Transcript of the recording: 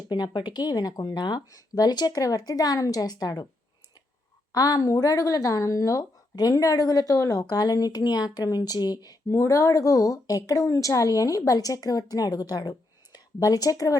చెప్పినప్పటికీ వినకుండా బలిచక్రవర్తి దానం చేస్తాడు. ఆ 3 అడుగుల దానంలో 2 అడుగులతో లోకాలన్నిటినీ ఆక్రమించి మూడో అడుగు ఎక్కడ ఉంచాలి అని బలిచక్రవర్తిని అడుగుతాడు. బలిచక్రవర్తి.